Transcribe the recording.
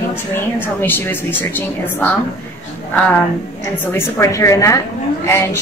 Came to me and told me she was researching Islam, and so we supported her in that. And